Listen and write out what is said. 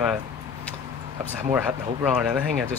I was more hitting hope rather than anything.